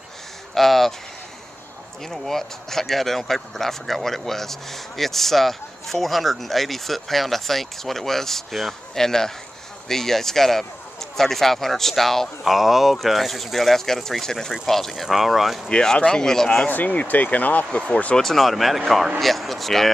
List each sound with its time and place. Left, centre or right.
0.6 s speech: centre
2.0 s speech: centre
15.7 s speech: centre
16.6 s speech: left
18.1 s speech: centre